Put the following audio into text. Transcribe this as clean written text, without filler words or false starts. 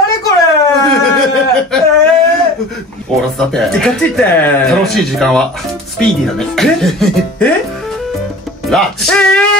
何これ。オーラスだって。ガチって。楽しい時間はスピーディーだね。えラーチ。